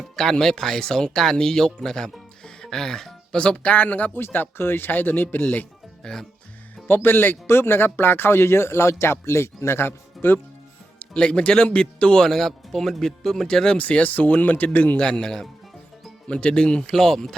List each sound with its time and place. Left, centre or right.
0.2 s speech: centre
2.4 s music: centre
3.3 s speech: left
6.0 s speech: centre
6.8 s speech: left
11.0 s speech: left
13.7 s speech: left
14.9 s speech: centre
16.3 s speech: left
16.9 s speech: centre